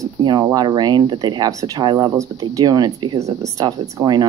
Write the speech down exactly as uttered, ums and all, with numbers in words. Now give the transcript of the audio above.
you know, a lot of rain that they'd have such high levels, but they do, and it's because of the stuff that's going on.